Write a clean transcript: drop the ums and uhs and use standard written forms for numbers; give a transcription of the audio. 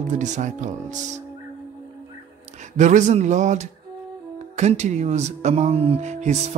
The disciples. The risen Lord continues among his